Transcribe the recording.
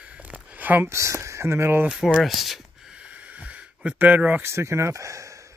Humps in the middle of the forest with bedrock sticking up.